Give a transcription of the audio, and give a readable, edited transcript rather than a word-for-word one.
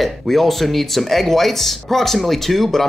We also need some egg whites, approximately 2, but I'm